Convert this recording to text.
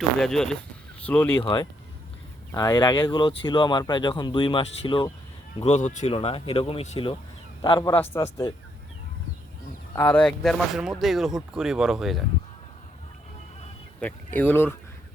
Gradually slowly হয়। এর আগেরগুলো ছিল আমার প্রায় যখন 2 মাস ছিল গ্রোথ হচ্ছিল না, এরকমই ছিল। তারপর আস্তে আস্তে আর 1-1.5 মাসের মধ্যে এগুলো হুট করেই বড় হয়ে যায়। এগুলোর।